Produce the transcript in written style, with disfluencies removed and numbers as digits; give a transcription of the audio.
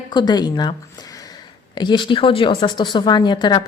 Kodeina. Jeśli chodzi o zastosowanie terapeutyczne,